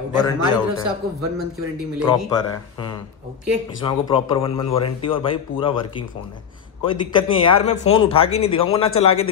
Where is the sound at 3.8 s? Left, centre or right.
Centre.